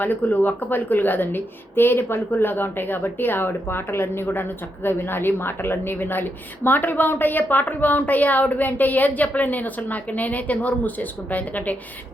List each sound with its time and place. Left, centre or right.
0.0 s a woman's voice: left